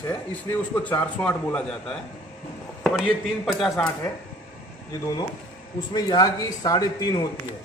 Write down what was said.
है, इसलिए उसको 408 बोला जाता है। और ये 350 8 है, ये दोनों, उसमें यहाँ की 3.5 होती है।